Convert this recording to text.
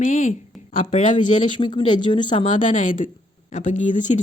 അപ്പോഴാ വിജയലക്ഷ്മിക്കും രജ്ജുവിനും സമാധാനമായത്. അപ്പം ഗീതു.